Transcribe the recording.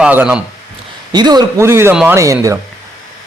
வாகனம். இது ஒரு புதுவிதமான இயந்திரம்.